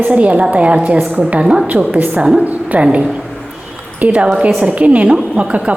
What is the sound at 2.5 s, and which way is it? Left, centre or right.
A woman's voice, right.